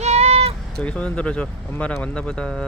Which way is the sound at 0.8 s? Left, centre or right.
Centre.